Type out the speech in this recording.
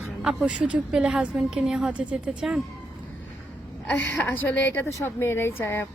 আপু, সুযোগ পেলে হাজবেন্ডকে নিয়ে হজে যেতে চান? আসলে এটা তো সব মেয়েরাই চায়।